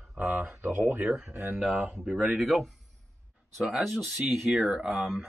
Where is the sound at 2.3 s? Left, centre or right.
Centre.